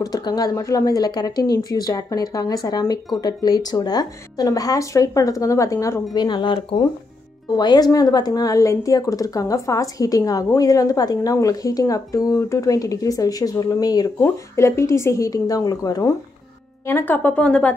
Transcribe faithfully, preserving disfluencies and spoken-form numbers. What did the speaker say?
கொடுத்துருக்காங்க. அது மட்டும் இல்லாமல் இதில் keratin infused add பண்ணியிருக்காங்க செராமிக் கோட்டட் பிளேட்ஸோட. ஸோ நம்ம ஹேர் ஸ்ட்ரைட் பண்ணுறதுக்கு வந்து பார்த்திங்கன்னா ரொம்பவே நல்லாயிருக்கும். ஒயர்ஸுமே வந்து பார்த்திங்கன்னா நல்லா லென்த்தியாக கொடுத்துருக்காங்க. ஃபாஸ்ட் ஹீட்டிங் ஆகும். இதில் வந்து பார்த்திங்கன்னா உங்களுக்கு heating up to two twenty degree Celsius வரலுமே இருக்கும். இதில் பிடிசி ஹீட்டிங் தான் உங்களுக்கு வரும். எனக்கு அப்பப்போ வந்து.